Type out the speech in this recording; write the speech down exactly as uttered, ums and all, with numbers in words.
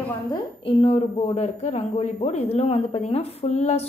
வந்து இன்னொரு போர்டு இருக்குது, ரங்கோலி போர்டு. இதிலும் வந்து பார்த்திங்கன்னா ஃபுல்லாக.